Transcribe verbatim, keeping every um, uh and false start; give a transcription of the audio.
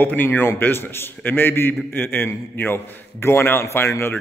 Opening your own business. It may be in, in you know, going out and finding another